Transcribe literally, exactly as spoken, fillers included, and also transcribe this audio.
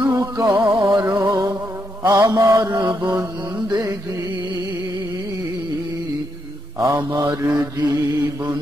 করো আমার বন্দেগি, আমার জীবন।